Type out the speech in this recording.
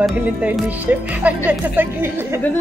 Barilin tayo ni Chef. Andiyan siya sa gilid.